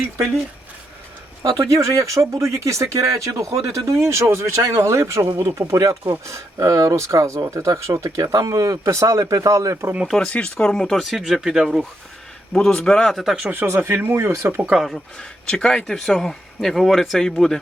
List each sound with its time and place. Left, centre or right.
1.4 s speech: right
10.2 s speech: left
10.8 s speech: centre
12.5 s a man's voice: centre
13.5 s speech: right
14.7 s speech: centre
15.4 s a man's voice: centre